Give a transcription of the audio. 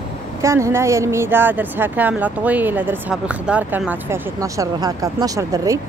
كان هنايا الميده درتها كاملة طويلة، درتها بالخضار، كان ما فيها شي 12 هكا 12 دري.